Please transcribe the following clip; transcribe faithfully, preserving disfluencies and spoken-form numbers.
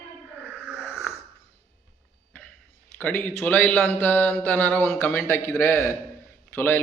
ಕಡೆಗೆ ಚಲೋ ಇಲ್ಲ ಅಂತ ಅಂತನಾರ ಒಂದು ಕಮೆಂಟ್ ಹಾಕಿದರೆ ಚಲೋ ಇಲ್ಲ.